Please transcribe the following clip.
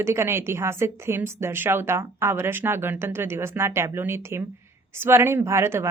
અને ઐતિહાસિક થીમ્સ દર્શાવતા આ વર્ષના ગણતંત્ર દિવસના ટેબ્લોની થીમ સ્વર્ણિમ ભારત.